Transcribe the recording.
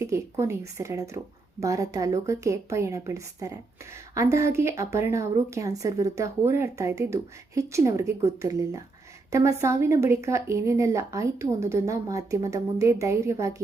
ಕೊನೆಯುಸಿರೆಳೆದ್ರು. ಭಾರತ ಲೋಕಕ್ಕೆ ಪಯಣ ಬೆಳೆಸ್ತಾರೆ. ಅಂದಹಾಗೆ ಅಪರ್ಣಾ ಅವರು ಕ್ಯಾನ್ಸರ್ ವಿರುದ್ಧ ಹೋರಾಡ್ತಾ ಇದ್ದಿದ್ದು ಹೆಚ್ಚಿನವರಿಗೆ ಗೊತ್ತಿರಲಿಲ್ಲ. ತಮ್ಮ ಸಾವಿನ ಬಳಿಕ ಏನೇನೆಲ್ಲ ಆಯಿತು ಅನ್ನೋದನ್ನ ಮಾಧ್ಯಮದ ಮುಂದೆ ಧೈರ್ಯವಾಗಿ.